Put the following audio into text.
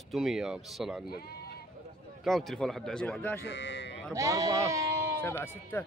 600 بالصلاة على النبي. كم التليفون حد عزوم على 11 44 76.